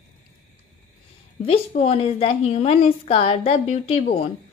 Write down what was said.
Which bone is the human is called the beauty bone?